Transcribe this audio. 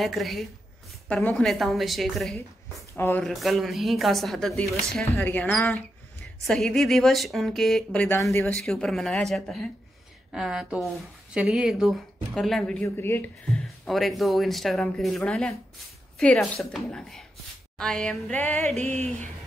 रहे, प्रमुख नेताओं में से एक रहे और कल उन्हीं का शहादत दिवस है। हरियाणा शहीदी दिवस उनके बलिदान दिवस के ऊपर मनाया जाता है। तो चलिए एक दो कर लें वीडियो क्रिएट और एक दो इंस्टाग्राम की रील बना लें, फिर आप सब तो मिलांगे। I am ready.